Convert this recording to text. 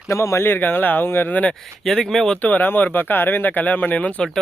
நம்ம மல்லி இருக்காங்களா, அவங்க இருந்துன்னு எதுக்குமே ஒத்து வராமல் ஒரு பக்கம் அரவிந்தா கல்யாணம் பண்ணணும்னு சொல்லிட்டு.